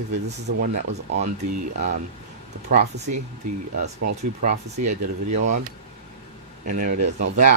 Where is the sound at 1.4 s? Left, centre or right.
Right.